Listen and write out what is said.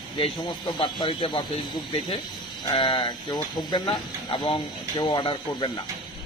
যে এই সমস্ত বাটপাড়িতে বা ফেসবুক দেখে কেউ ঠকবেন না এবং কেউ অর্ডার করবেন না।